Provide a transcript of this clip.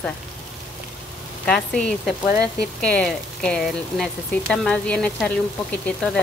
Casi se puede decir que necesita más bien echarle un poquitito de